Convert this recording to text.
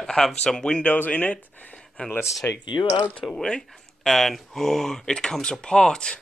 Have some windows in it. And let's take you out away. And oh, it comes apart.